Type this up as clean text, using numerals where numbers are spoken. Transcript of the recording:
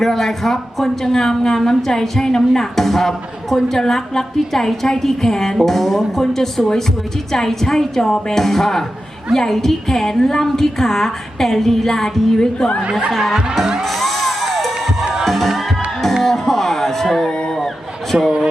เป็นอะไรครับ คนจะงามงามน้ำใจใช่น้ำหนัก ครับ คนจะรักรักที่ใจใช่ที่แขน โอ้ คนจะสวยสวยที่ใจใช่จอแบน ค่ะ ใหญ่ที่แขนล่ำที่ขา แต่ลีลาดีไว้ก่อนนะคะ โชว์โชว์